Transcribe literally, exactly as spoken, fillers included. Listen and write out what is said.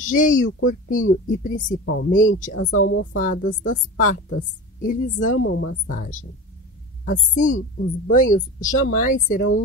Massageie o corpinho e principalmente as almofadas das patas. Eles amam massagem. Assim, os banhos jamais serão